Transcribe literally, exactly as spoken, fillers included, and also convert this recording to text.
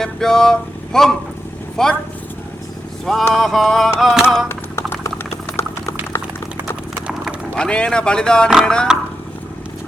భ్యో హుం ఫట్ స్వాహా. అనేన బలిదానేన.